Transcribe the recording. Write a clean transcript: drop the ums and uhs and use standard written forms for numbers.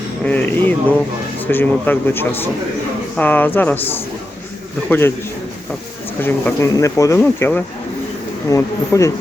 І до, скажімо так, до часу. А зараз приходять, так, скажімо так, не поодинокі, але от, приходять.